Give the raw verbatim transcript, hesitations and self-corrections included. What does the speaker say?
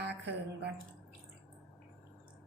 าเคิงก่อน